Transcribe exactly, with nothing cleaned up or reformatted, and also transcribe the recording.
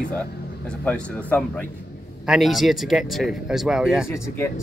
Lever as opposed to the thumb brake. And easier um, to get to as well, yeah. Easier to get.